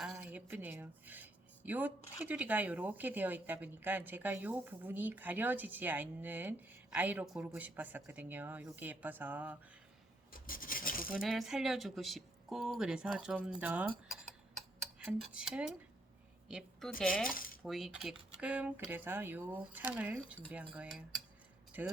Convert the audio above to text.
아, 예쁘네요. 요 테두리가 이렇게 되어 있다 보니까 제가 요 부분이 가려지지 않는 아이로 고르고 싶었었거든요. 요게 예뻐서 이 부분을 살려주고 싶고, 그래서 좀 더 한층 예쁘게 보이게끔 그래서 요 창을 준비한 거예요.